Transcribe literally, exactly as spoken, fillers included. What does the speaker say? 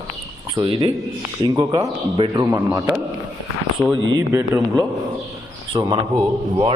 So ఇది ఇంకొక bedroom అన్నమాట. సో ఈ బెడ్రూమ్లో సో మనకు వాల్.